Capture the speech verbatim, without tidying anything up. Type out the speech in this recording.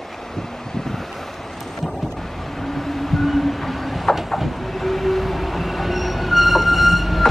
(no speech)